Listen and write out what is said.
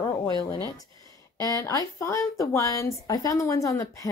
Or oil in it. And I found the ones on the